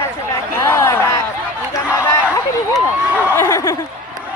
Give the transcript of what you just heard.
Got your back. You got my back. You got my back. How could you hear that?